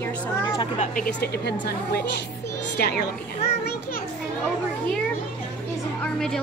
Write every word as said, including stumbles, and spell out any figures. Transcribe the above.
Here, so when you're talking about biggest, it depends on which stat you're looking at. Mom, I can't see. Over here is an armadillo.